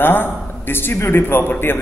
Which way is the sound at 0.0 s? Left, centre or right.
Left.